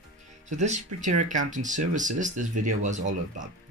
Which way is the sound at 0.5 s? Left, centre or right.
Right.